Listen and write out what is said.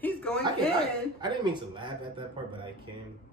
He's going in. I didn't mean to laugh at that part, but I can.